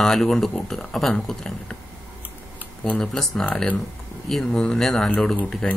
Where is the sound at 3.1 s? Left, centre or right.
Centre.